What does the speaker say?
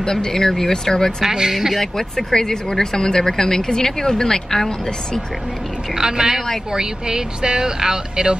I'd love to interview a Starbucks employee and be like, what's the craziest order someone's ever come in? Because you know people have been like, I want the secret menu drink. On my For You page though, it'll